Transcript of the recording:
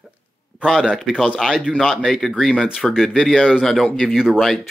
product, because I do not make agreements for good videos and I don't give you the right